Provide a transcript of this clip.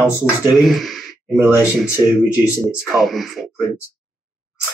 Council's doing in relation to reducing its carbon footprint.